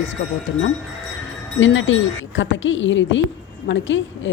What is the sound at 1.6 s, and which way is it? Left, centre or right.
Speech, left.